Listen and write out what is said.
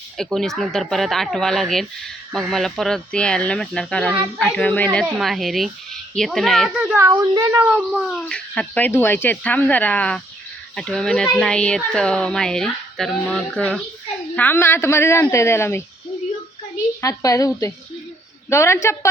19 नंतर परत आठवा लागेल, मग मला परत यायला नाही भेटणार, कारण आठव्या महिन्यात माहेरी येत नाहीत. जाऊन दे ना मम्मा. हातपाय धुवायचे आहेत, थांब जरा. आठव्या महिन्यात नाही येत माहेरी, तर मग थांब, आतमध्ये जाणतोय त्याला मी. हातपाय धुवतोय. गौरांग चप्पल.